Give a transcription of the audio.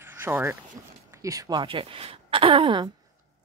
Short. You should watch it.